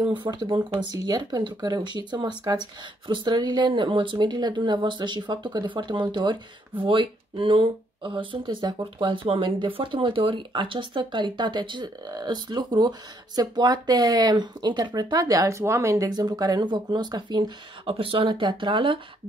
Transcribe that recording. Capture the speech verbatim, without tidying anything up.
Un foarte bun consilier, pentru că reușiți să mascați frustrările, nemulțumirile dumneavoastră și faptul că de foarte multe ori voi nu uh, sunteți de acord cu alți oameni. De foarte multe ori această calitate, acest lucru se poate interpreta de alți oameni, de exemplu, care nu vă cunosc, ca fiind o persoană teatrală.